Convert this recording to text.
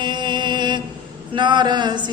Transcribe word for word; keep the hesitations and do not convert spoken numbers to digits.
Narasi.